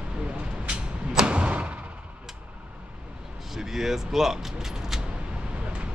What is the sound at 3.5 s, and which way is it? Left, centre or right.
Speech, centre.